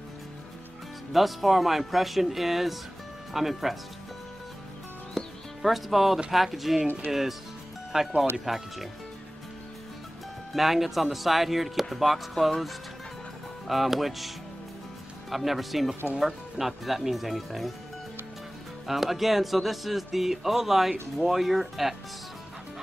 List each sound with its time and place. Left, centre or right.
1.1 s a man's voice: centre
5.2 s music: centre
5.6 s a man's voice: centre
7.9 s speech: centre
8.5 s a man's voice: centre
10.5 s a man's voice: centre
18.9 s a man's voice: centre